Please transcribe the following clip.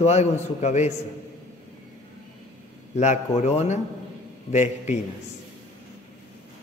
Algo en su cabeza, la corona de espinas.